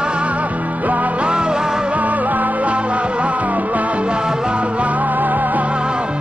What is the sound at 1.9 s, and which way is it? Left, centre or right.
Music, right.